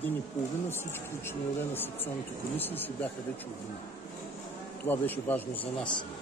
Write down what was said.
1:30 всички членове на секционните комисии си бяха вече у дома. Това беше важно за нас.